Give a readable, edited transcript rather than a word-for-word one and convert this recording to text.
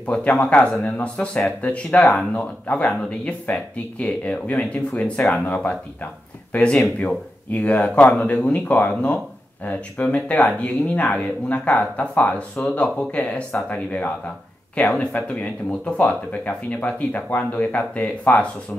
Portiamo a casa nel nostro set avranno degli effetti che ovviamente influenzeranno la partita. Per esempio il corno dell'unicorno ci permetterà di eliminare una carta falso dopo che è stata rivelata, che è un effetto ovviamente molto forte perché a fine partita, quando le carte falso sono